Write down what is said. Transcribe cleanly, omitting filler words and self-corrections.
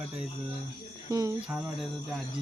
वाटायचं. छान वाटायचं त्या आजी.